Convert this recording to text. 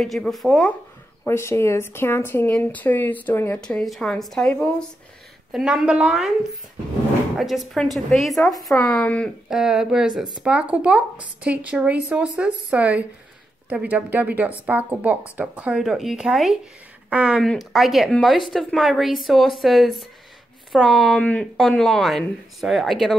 You before, where she is counting in twos, doing her 2 times tables. The number lines, I just printed these off from, where is it, Sparklebox, Teacher Resources, so www.sparklebox.co.uk. I get most of my resources from online, so I get a